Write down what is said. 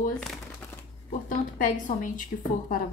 Portanto, pegue somente o que for para